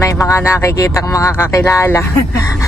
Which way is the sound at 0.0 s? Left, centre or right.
Centre.